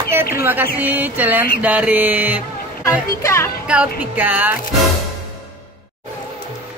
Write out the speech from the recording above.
Oke, terima kasih challenge dari Kalpika. Kalpika.